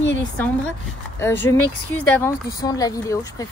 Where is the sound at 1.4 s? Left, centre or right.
Centre.